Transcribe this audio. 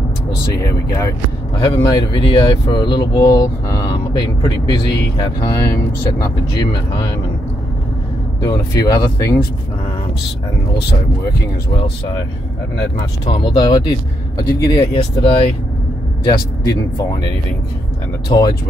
We'll see how we go. I haven't made a video for a little while. I've been pretty busy at home, setting up a gym at home and doing a few other things, and also working as well, so I haven't had much time. Although I did get out yesterday, just didn't find anything, and the tides